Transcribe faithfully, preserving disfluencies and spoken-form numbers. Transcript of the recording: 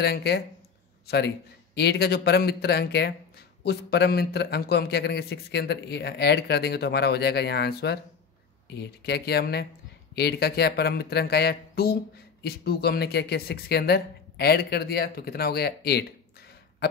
अंक है, sorry eight का जो परम मित्र अंक है उस परम मित्र अंक को हम क्या करेंगे, सिक्स के अंदर ऐड कर देंगे तो हमारा हो जाएगा यहाँ आंसर एट। क्या किया हमने, एट का क्या परम मित्र अंक आया टू, इस टू को हमने क्या किया सिक्स के अंदर ऐड कर दिया तो कितना हो गया एट। अब।